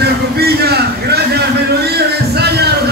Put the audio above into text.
Copiña, gracias, Melodía de Saya.